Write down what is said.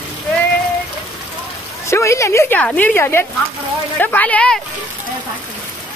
ಶಿವ ಇಲ್ಲ, ನೀರ್ಗ್ಯಾ ನೀರ್ಗ್ಯಾ ಪಾಲೆ.